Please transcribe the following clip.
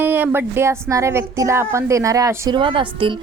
Birthday असणाऱ्या व्यक्तीला आपण देणारे आशीर्वाद असतील.